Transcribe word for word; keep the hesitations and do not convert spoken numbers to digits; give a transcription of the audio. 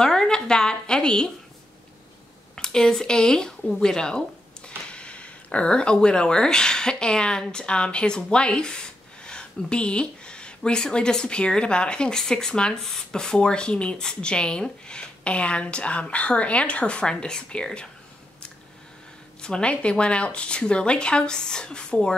Learn that Eddie is a widow, or a widower, and um, his wife, Bea, recently disappeared about, I think, six months before he meets Jane, and um, her and her friend disappeared. So one night they went out to their lake house for